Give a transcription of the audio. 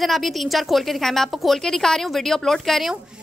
जनाब ये 3-4 खोल के दिखाएं, मैं आपको खोल के दिखा रही हूँ, वीडियो अपलोड कर रही हूँ।